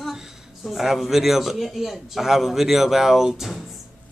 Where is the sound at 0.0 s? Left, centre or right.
Centre.